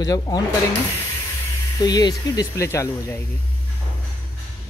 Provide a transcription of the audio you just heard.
जब ऑन करेंगे तो ये इसकी डिस्प्ले चालू हो जाएगी।